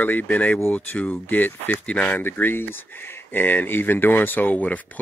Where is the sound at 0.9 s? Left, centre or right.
Left.